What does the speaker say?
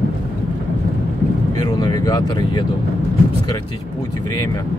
Беру навигатор и еду, чтобы сократить путь и время.